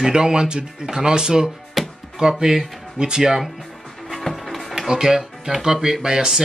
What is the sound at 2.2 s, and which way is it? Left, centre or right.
Speech, centre.